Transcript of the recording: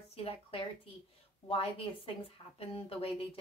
See that clarity, why these things happen the way they